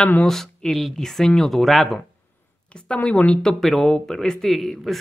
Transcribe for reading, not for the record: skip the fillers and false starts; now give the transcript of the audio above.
El diseño dorado, que está muy bonito, pero este pues,